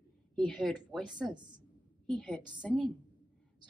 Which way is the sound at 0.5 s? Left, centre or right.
Centre.